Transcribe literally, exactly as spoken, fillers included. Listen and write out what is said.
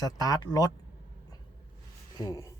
สตาร์ทรถ อืม